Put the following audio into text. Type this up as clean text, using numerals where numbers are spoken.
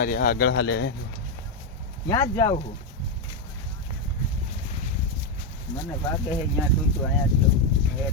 અરે આગળ હાલે. ત્યાં જ જાઉં છું. મને વાગે છે ત્યાં તું અહીંયા જ.